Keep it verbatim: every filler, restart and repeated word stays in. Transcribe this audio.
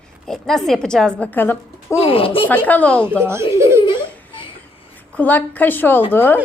Evet, nasıl yapacağız bakalım. Uuu, sakal oldu. Kulak kaş oldu.